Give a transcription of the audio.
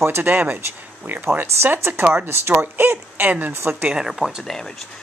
Points of damage. When your opponent sets a card, destroy it and inflict 800 points of damage.